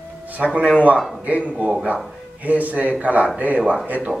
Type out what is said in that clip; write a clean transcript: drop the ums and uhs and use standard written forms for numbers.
昨年は元号が平成から令和へと。